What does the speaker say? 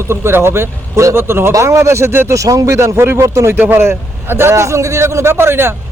নতুন করে হবে, পরিবর্তন হবে। বাংলাদেশে যেহেতু সংবিধান পরিবর্তন হইতে পারে, আর জাতীয় সঙ্গীত এটা কোনো ব্যাপারই না।